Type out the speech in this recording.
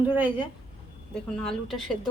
বন্ধুরা, এই যে দেখুন আলুটা সেদ্ধ।